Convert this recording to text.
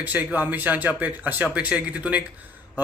आहे किंवा अमित शहाची अशी अपेक्षा आहे की तिथून एक